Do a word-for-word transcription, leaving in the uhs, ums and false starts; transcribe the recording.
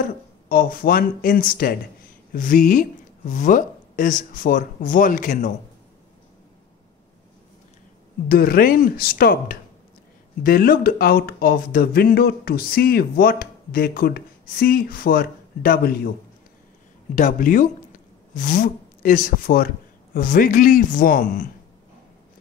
Of one instead. V, V is for volcano. The rain stopped. They looked out of the window to see what they could see for W. W, V is for wiggly worm.